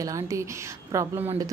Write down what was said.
ఎలాంటి ప్రాబ్లం ఉండదు.